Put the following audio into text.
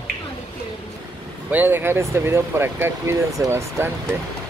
Voy a dejar este video por acá, cuídense bastante.